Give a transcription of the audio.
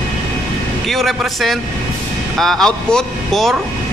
Q represent output for.